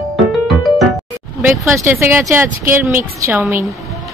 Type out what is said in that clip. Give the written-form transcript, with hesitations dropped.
Breakfast এসে গেছে আজকের মিক্স চাউমিন।